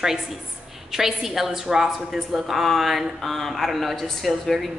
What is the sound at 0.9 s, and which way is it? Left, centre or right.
A woman's voice, centre.